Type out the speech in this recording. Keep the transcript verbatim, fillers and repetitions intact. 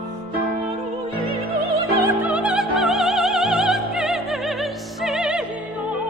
하루에도 열두번 바뀌는 시여.